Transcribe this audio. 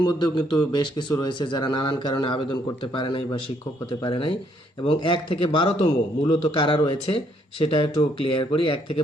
মধ্যেও কিন্তু বেশ কিছু রয়েছে যারা নানান কারণে আবেদন করতে পারে নাই বা শিক্ষক হতে পারে নাই। এবং 1 থেকে 12তম মূলত কারা রয়েছে সেটা একটু ক্লিয়ার করি। 1 থেকে